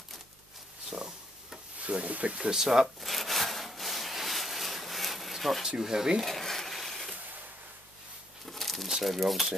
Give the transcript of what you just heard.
So, see if I can pick this up. It's not too heavy. Inside we obviously